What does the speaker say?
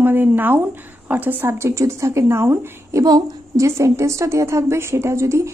তোমাদের নাউন অর্থাৎ সাবজেক্ট যদি থাকে নাউন, এবং যে সেন্টেন্সটা দেওয়া থাকবে সেটা যদি